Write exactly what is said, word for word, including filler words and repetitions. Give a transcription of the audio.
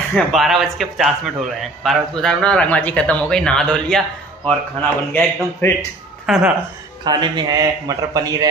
बारह बज के पचास मिनट हो रहे हैं, बारह बज के पचास मिनट, रंगबाजी खत्म हो गई, नहा धो लिया और खाना बन गया एकदम फिट। खाना खाने में है मटर पनीर है।